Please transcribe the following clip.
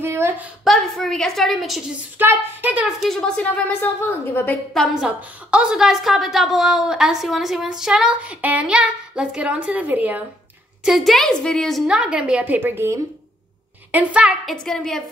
Video. But before we get started, make sure to subscribe, hit the notification bell so you never miss an upload, and give a big thumbs up. Also, guys, comment down below what else you want to see on this channel. And yeah, let's get on to the video. Today's video is not going to be a paper game. In fact, it's going to be a